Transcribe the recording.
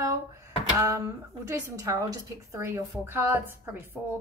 We'll do some tarot. I'll just pick 3 or 4 cards, probably 4.